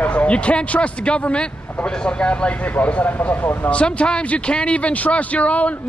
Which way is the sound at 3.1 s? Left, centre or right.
Left.